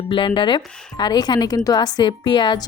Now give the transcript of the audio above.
ব্লেন্ডারে। আর এখানে কিন্তু আছে পেঁয়াজ,